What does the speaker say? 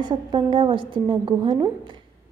వారసత్వంగా వస్తున్న గుహను.